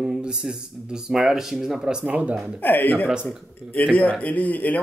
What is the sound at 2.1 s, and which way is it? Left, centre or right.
Speech, right.